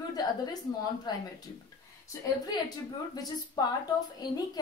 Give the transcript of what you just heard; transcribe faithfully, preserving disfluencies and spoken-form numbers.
The other is non-prime attribute. So every attribute which is part of any